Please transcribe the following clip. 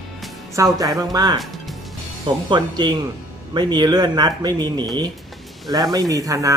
เศร้าใจมากๆ ผมคนจริงไม่มีเลื่อนนัดไม่มีหนี และไม่มีทน